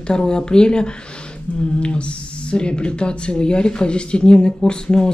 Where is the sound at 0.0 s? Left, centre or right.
Centre.